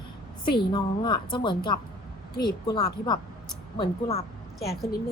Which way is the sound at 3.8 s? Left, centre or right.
Left.